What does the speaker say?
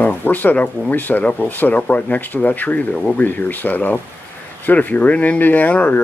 We're set up when we set up. We'll set up right next to that tree there. We'll be here set up. So if you're in Indiana or you're